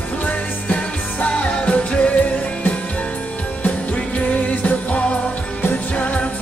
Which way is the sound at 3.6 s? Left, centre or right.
Left.